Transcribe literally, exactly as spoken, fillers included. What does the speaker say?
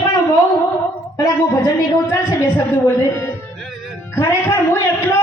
પણ બહુ કદાચ હું ભજન નહીં કહું, ચાલશે, બે શબ્દ બોલ દે. ખરેખર હું એટલો.